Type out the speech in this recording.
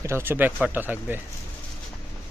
এটা হচ্ছে ব্যাক পার্টটা থাকবে।